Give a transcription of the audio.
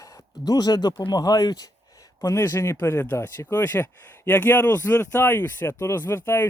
Дуже допомагають понижені передачі. Коротше, як я розвертаюся, то розвертаюся.